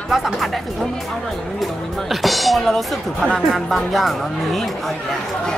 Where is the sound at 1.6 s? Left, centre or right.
Centre.